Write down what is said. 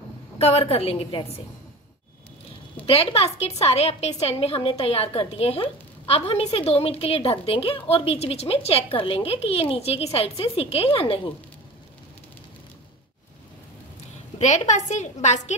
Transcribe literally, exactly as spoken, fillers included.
Cover कर लेंगे bread से। ब्रेड बास्केट सारे अप्पे स्टैंड में हमने तैयार कर दिए हैं। अब हम इसे दो मिनट के लिए ढक देंगे और बीच बीच में चेक कर लेंगे कि ये नीचे की साइड से सिके या नहीं। Bread basket.